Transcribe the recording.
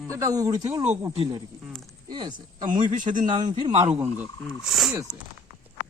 তো ডাউগুড়ি থেকে লোক উঠিল আর কি, ঠিক আছে। তা মুই ফির সেদিন নামি ফির মারুগঞ্জ, ঠিক আছে।